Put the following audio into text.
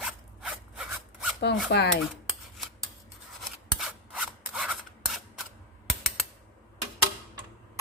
ป้องปาย